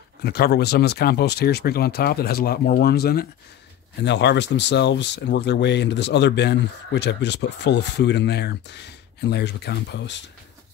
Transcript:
I'm going to cover it with some of this compost here, sprinkled on top that has a lot more worms in it. And they'll harvest themselves and work their way into this other bin, which I've just put full of food in there and layers with compost.